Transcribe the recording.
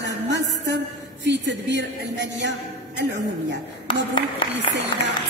ماستر في تدبير المالية العمومية. مبروك للسيدة.